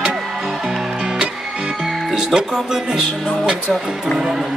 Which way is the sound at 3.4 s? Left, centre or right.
Centre.